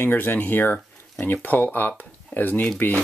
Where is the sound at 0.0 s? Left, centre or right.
Left.